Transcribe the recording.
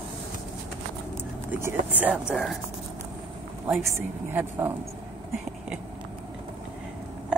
The kids have their life-saving headphones.